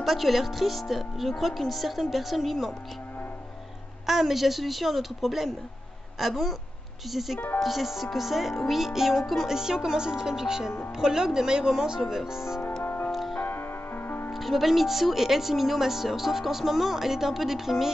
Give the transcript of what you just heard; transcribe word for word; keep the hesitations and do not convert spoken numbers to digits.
Pas, tu as l'air triste. Je crois qu'une certaine personne lui manque. Ah, mais j'ai la solution à notre problème. Ah bon? Tu sais, tu sais ce que c'est? Oui, et, on et si on commençait cette fanfiction? Prologue de My Romance Lovers. Je m'appelle Mitsu et elle c'est Mino, ma sœur. Sauf qu'en ce moment, elle est un peu déprimée.